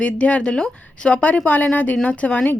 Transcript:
విద్యార్థులు స్వపరిపాలనా దినోత్సవాన్ని.